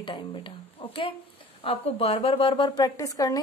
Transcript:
Time बेटा। Okay, आपको बार बार बार बार practice करनी।